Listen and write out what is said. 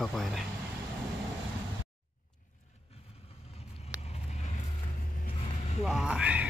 Quay đây. Wow.